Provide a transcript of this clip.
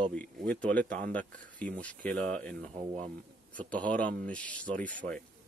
والتواليت عندك فيه مشكلة ان هو في الطهارة مش ظريف شوية.